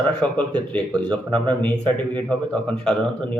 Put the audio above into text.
সকল ক্ষেত্রে একই। যখন আপনার মেইন সার্টিফিকেট হবে তখন সাধারণত নিয়ম।